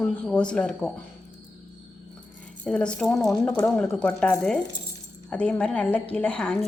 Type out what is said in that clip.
Full க்ளோஸில் இருக்கும். இதில் stone ஒன்று கூட உங்களுக்கு கொட்டாது. அதே மாதிரி நல்லா கீழே ஹேங்கிங்.